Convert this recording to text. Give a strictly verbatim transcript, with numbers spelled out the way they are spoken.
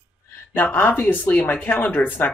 Now, obviously in my calendar, it's not